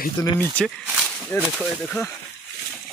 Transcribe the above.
इतने नीचे, ये देखो ये देखो।